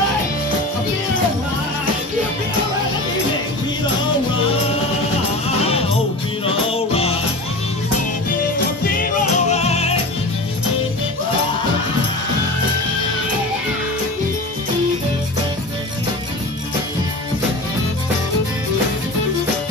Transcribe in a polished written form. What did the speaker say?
I feel alright. You feel alright, let me feel alright. Oh, feel alright. I feel alright.